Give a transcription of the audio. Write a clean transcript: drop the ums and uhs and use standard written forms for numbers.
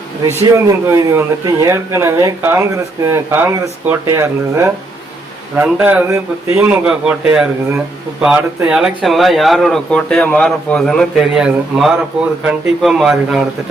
ரிஷிவந்தியம் தொகுதி வந்துட்டு ஏற்கனவே காங்கிரஸ் கோட்டையா இருந்தது. ரெண்டாவது இப்போ திமுக கோட்டையா இருக்குது. இப்போ அடுத்த எலெக்ஷன்லாம் யாரோட கோட்டையா மாறப்போகுதுன்னு தெரியாது. மாறப்போகுது, கண்டிப்பா மாறிடும் அடுத்த.